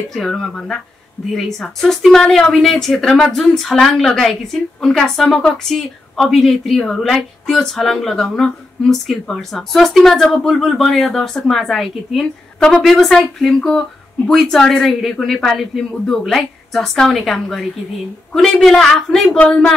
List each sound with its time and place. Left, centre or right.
0.1 s a woman's voice: centre
19.3 s a man's voice: centre